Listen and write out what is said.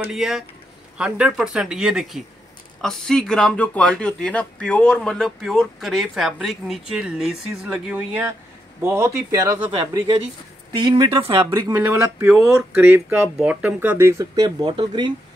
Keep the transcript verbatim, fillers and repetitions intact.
वाली है hundred percent. ये देखिए अस्सी ग्राम जो क्वालिटी होती है ना, प्योर मतलब pure crepe fabric, नीचे लेसिस लगी हुई हैं, बहुत ही प्यारा सा फैब्रिक है जी। तीन मीटर फैब्रिक मिलने वाला प्योर क्रेप का, बॉटम का देख सकते हैं बॉटल ग्रीन।